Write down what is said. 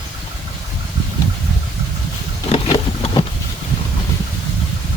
(no speech)